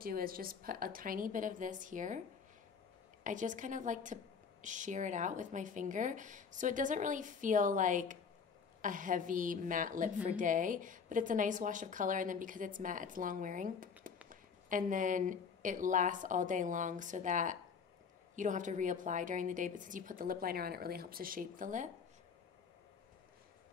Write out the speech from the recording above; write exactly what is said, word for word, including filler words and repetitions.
Do is just put a tiny bit of this here. I just kind of like to sheer it out with my finger so it doesn't really feel like a heavy matte lip for Mm-hmm. day, but it's a nice wash of color, and then because it's matte, it's long wearing. And then it lasts all day long so that you don't have to reapply during the day, but since you put the lip liner on, it really helps to shape the lip.